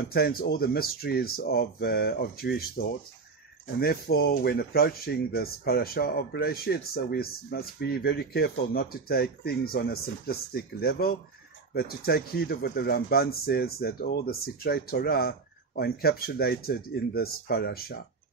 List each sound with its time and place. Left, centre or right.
0.1 s speech: left